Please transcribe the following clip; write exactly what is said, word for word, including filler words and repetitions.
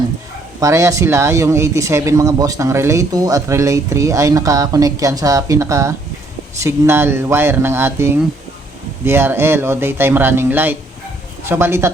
Pareha sila, yung eighty-seven mga boss ng relay two at relay three ay nakakonect yan sa pinaka signal wire ng ating D R L o daytime running light. So bali.